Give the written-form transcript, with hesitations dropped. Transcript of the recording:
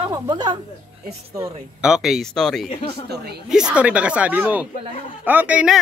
Baga. Story. Okay, story. History. History baga sabi mo? Okay, next.